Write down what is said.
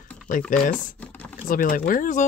Like this. Because I'll be like, where's